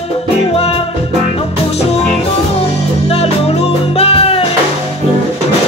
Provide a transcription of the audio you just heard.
Puwang ang puso mo nalulumbay.